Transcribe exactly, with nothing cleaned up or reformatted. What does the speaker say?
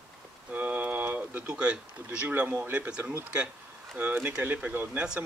Da tukaj doživljamo lepe trenutke, nekaj lepega odnesemo.